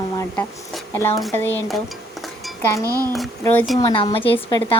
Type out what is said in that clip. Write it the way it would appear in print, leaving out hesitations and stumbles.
అనమాట. ఎలా ఉంటుందో ఏంటో, కానీ రోజు మన అమ్మ చేసి పెడతా.